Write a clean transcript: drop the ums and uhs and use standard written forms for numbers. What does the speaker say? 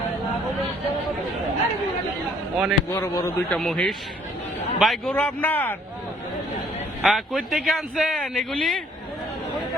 অনেক বড় বড় দুইটা মহিষ। ভাই, গরু আপনার? কই থেকে আনছেন এগুলি?